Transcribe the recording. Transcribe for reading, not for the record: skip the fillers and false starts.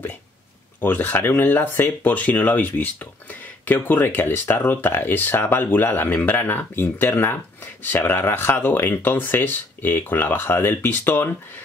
Os dejaré un enlace por si no lo habéis visto. ¿Qué ocurre? Que al estar rota esa válvula, la membrana interna, se habrá rajado, entonces con la bajada del pistón